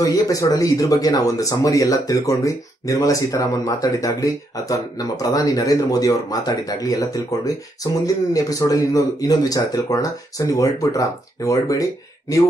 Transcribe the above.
ಈ ಎಪಿಸೋಡ್ ಅಲ್ಲಿ ಇದ್ರ ಬಗ್ಗೆ ನಾವು ಒಂದು ಸಮ್ಮರಿ ಎಲ್ಲ ತಿಳ್ಕೊಂಡ್ವಿ. ನಿರ್ಮಲಾ ಸೀತಾರಾಮನ್ ಮಾತಾಡಿದ್ದಾಗ್ಲಿ ಅಥವಾ ನಮ್ಮ ಪ್ರಧಾನಿ ನರೇಂದ್ರ ಮೋದಿ ಅವರು ಮಾತಾಡಿದ್ದಾಗ್ಲಿ ಎಲ್ಲ ತಿಳ್ಕೊಂಡ್ವಿ. ಸೊ ಮುಂದಿನ ಎಪಿಸೋಡ್ ಅಲ್ಲಿ ಇನ್ನೊಂದು ವಿಚಾರ ತಿಳ್ಕೊಳ್ಳೋಣ. ಸೊ ನೀವು ಹೊರಟ್ಬಿಟ್ರಾ? ನೀವು ಹೊರಡ್ಬೇಡಿ. ನೀವು.